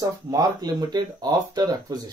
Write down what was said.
Of Mark Limited after acquisition.